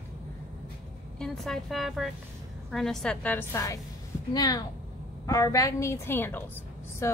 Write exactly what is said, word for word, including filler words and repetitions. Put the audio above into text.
Inside fabric, we're gonna set that aside. Now, our bag needs handles. So